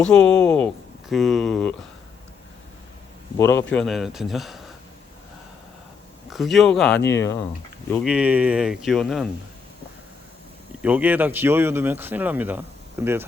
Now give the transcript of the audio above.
고속 그 뭐라고 표현해야 되냐? 그 기어가 아니에요. 여기의 기어는 여기에다 기어 넣으면 큰일 납니다. 근데.